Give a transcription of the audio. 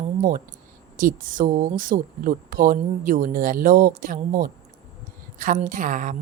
งหมด จิตสูงสุดหลุดพ้นอยู่เหนือโลกทั้งหมด คำถาม